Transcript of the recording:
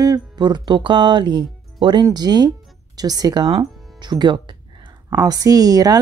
البرتقالي 오렌지 주스가 죽역. عصير.